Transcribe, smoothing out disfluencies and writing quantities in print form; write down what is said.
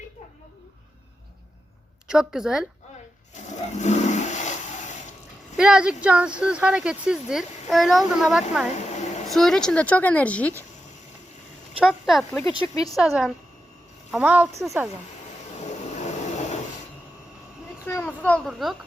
Çok güzel. Birazcık cansız, hareketsizdir. Öyle olduğuna bakmayın. Suyun içinde çok enerjik. Çok tatlı küçük bir sazan. Ama altın sazan. Şimdi suyumuzu doldurduk.